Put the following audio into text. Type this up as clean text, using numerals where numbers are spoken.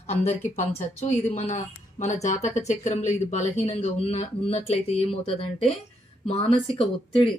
అందరికీ పంచచ్చు. ఇది మన జాతక చక్రంలో ఇది బలహీనంగా ఉన్నట్లయితే ఏమవుతుందంటే మానసిక ఒత్తిడి.